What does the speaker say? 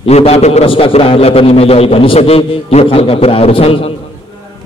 यो बाटो क्रसका कुराहरूलाई पनि मैले अहिले भनिसकेँ, यो खालका कुराहरू छन्।